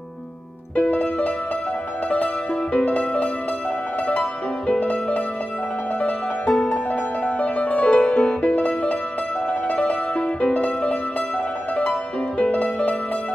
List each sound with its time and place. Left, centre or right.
0.7 s music: left
2.7 s music: left